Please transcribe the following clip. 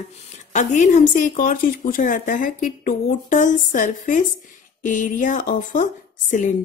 Again हमसे एक और चीज पूछा जाता है कि total surface area of a cylinder.